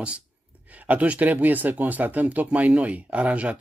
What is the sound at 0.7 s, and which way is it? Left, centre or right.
Speech, right.